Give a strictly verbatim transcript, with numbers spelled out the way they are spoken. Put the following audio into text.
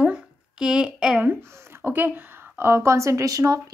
K M, okay, concentration of.